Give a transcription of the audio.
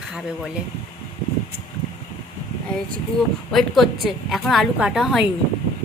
খাবে বলে। চিকু ওয়েট করছে, এখন আলু কাটা হয়নি।